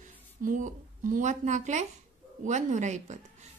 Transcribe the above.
34 120.